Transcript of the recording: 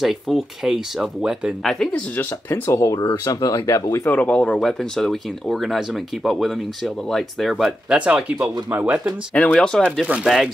A full case of weapons. I think this is just a pencil holder or something like that, but we filled up all of our weapons so that we can organize them and keep up with them. You can see all the lights there, but that's how I keep up with my weapons. And then we also have different bags.